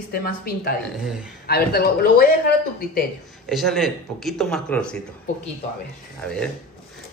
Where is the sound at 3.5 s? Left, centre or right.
Centre.